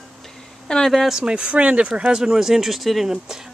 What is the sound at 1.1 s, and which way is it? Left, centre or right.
Speech, right.